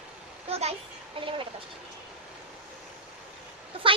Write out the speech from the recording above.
তো guys, finally আমার makeup শেষ। তো।